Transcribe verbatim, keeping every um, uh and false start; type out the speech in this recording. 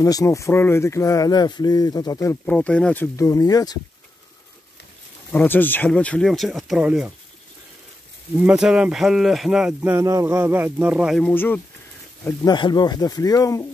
الناس نوفروا له هذيك الأعلاف اللي تتعطي البروتينات والدهنيات، راه تجوج حلبات في اليوم تيأثروا عليها. مثلا بحال حنا عندنا هنا الغابة، عندنا الراعي موجود، عندنا حلبة واحدة في اليوم.